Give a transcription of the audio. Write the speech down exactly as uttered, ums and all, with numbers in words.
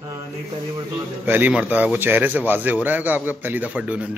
नहीं, पहली मरतबा। पहली मरतबा। वो चेहरे से वाज़ेह हो रहा है कि आपका पहली दफ़ा।